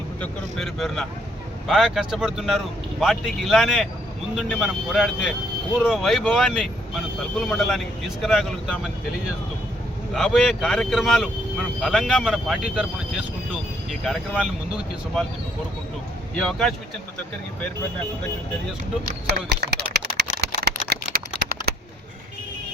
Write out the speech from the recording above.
ప్రతి ఒక్కరూ పేరు పేరున బాగా కష్టపడుతున్నారు. పార్టీకి ఇలానే ముందుండి మనం పోరాడితే పూర్వ వైభవాన్ని మనం తలుపుల మండలానికి తీసుకురాగలుగుతామని తెలియజేస్తూ, రాబోయే కార్యక్రమాలు మనం బలంగా మన పార్టీ తరఫున చేసుకుంటూ ఈ కార్యక్రమాలను ముందుకు తీసుకోవాలని చెప్పి కోరుకుంటూ, ఈ అవకాశం ఇచ్చిన ప్రతి ఒక్కరికి పేరు పేరున కృతజ్ఞతలు తెలియజేసుకుంటూ సెలవు తీసుకుంటా ఉన్నాను.